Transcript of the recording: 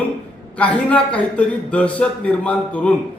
काही ना काहीतरी दहशत निर्माण करून.